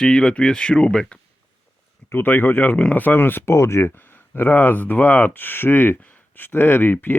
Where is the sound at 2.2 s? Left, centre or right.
Left.